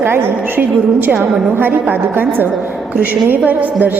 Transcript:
सकाळी श्री गुरूंच्या मनोहारी पादुकांचं कृष्णेवर दर्शन.